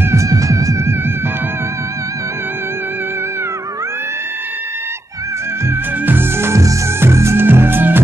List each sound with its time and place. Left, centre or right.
0.1 s music: right
6.0 s music: right
7.0 s music: right
7.4 s music: right